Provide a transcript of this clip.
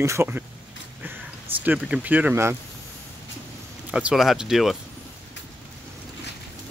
For me. Stupid computer, man. That's what I have to deal with.